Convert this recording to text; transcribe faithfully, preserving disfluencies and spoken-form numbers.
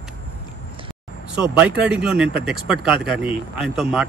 So bike రైడింగ్లో నేను పెద్ద expert కాదు, కానీ ఆయనతో మాట్లాడి.